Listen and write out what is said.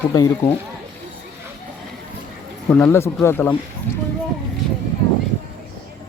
கூட்டம் இருக்கும். ஒரு நல்ல சுற்றுலாத்தலம்.